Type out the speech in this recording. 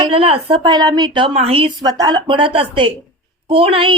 आपल्याला असं पाहायला मिळतं, माही स्वतःला म्हणत असते, कोण आई?